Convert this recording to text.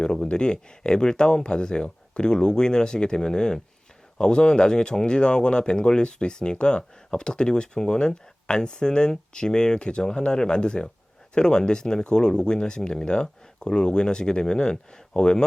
여러분들이 앱을 다운 받으세요. 그리고 로그인을 하시게 되면은 우선은 나중에 정지당하거나 밴 걸릴 수도 있으니까 부탁드리고 싶은 거는 안 쓰는 Gmail 계정 하나를 만드세요. 새로 만드신 다음에 그걸로 로그인을 하시면 됩니다. 그걸로 로그인 하시게 되면은 웬만한